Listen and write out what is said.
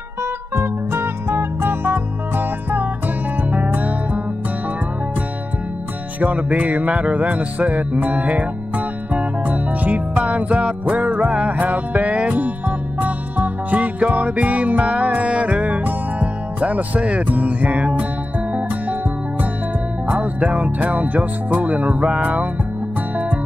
She's gonna be madder than a setting hen. She finds out where I have been. She's gonna be madder than a setting hen. I was downtown just fooling around.